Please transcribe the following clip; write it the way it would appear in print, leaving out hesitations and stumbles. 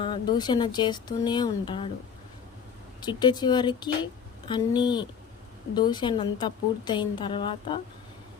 దూషణ చేస్తూనే ఉంటాడు. చిట్ట చివరికి అన్నీ దూషణ అంతా పూర్తయిన తర్వాత.